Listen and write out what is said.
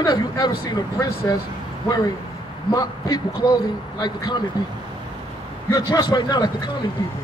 When have you ever seen a princess wearing my people clothing like the common people? You're dressed right now like the common people.